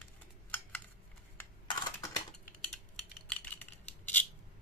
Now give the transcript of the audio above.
(no speech)